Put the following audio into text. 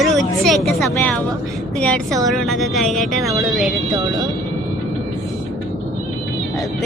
ഒരു ഉച്ചയൊക്കെ സമയമാകുമ്പോൾ കുഞ്ഞാട് ചോറൂണൊക്കെ കഴിഞ്ഞിട്ട് നമ്മൾ വരത്തുള്ളൂ.